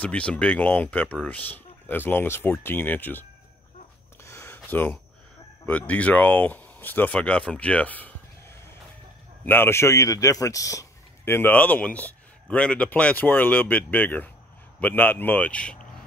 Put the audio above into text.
To be some big long peppers, as long as 14 inches. So, but these are all stuff I got from Jeff. Now to show you the difference in the other ones, granted the plants were a little bit bigger, but not much.